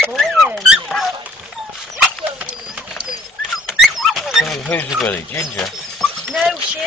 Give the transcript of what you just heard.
Bullying. Who's the bully? Ginger? No, she.